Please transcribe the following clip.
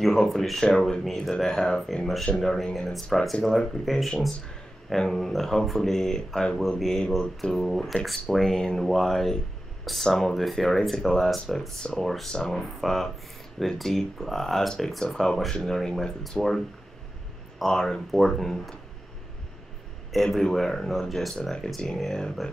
You hopefully share with me that I have in machine learning and its practical applications, and hopefully I will be able to explain why some of the theoretical aspects or some of the deep aspects of how machine learning methods work are important everywhere, not just in academia, but